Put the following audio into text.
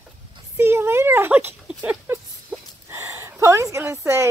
See you later, alligators. Pony's gonna say,